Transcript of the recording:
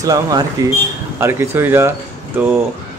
আর কি, আর কিছুই না। তো।